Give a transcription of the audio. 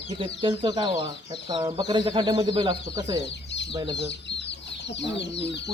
इथे त्यांचं काय व्हा, बकऱ्यांच्या खांड्यामध्ये बैल असतो, कसं आहे बैलाचं?